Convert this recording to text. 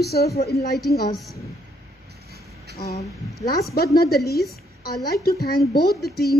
Sir, for enlightening us. Last but not the least, I'd like to thank both the team.